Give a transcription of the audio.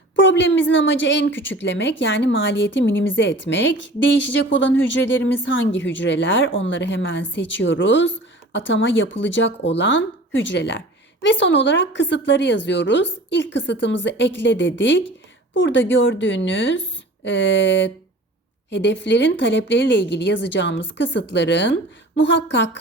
Problemimizin amacı en küçüklemek, yani maliyeti minimize etmek. Değişecek olan hücrelerimiz hangi hücreler? Onları hemen seçiyoruz. Atama yapılacak olan hücreler. Ve son olarak kısıtları yazıyoruz. İlk kısıtımızı ekle dedik. Burada gördüğünüz hedeflerin talepleriyle ilgili yazacağımız kısıtların muhakkak